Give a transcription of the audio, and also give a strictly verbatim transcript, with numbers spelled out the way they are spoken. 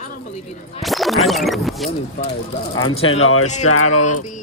I don't believe you. Actually, twenty-five dollars. I'm ten dollars straddle.